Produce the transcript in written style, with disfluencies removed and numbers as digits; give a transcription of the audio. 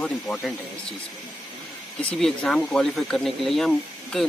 बहुत इंपॉर्टेंट है इस चीज़ में, किसी भी एग्ज़ाम को क्वालिफाई करने के लिए या।